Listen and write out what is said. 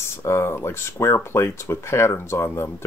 Like square plates with patterns on them.